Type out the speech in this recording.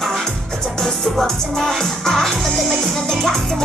걷잡을 수 없잖아. 너 때문에 뛰는 내 가슴.